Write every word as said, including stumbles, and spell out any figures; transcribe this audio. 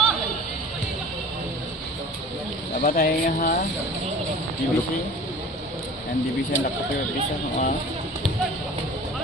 Dapat ay ha D B C and division dakto bisa ha.